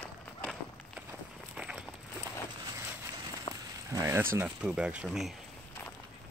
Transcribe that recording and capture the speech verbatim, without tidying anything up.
All right, that's enough poo bags for me.